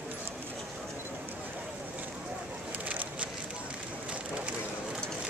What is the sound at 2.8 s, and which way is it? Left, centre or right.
Vehicle, right.